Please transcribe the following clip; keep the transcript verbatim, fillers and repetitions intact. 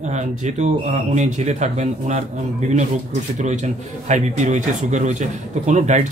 যেহেতু উনি জেলে থাকবেন, ওনার বিভিন্ন রোগ গ্রসিত রয়েছেন, হাই বিপি রয়েছে, সুগার রয়েছে, তো কোনো ডায়েট।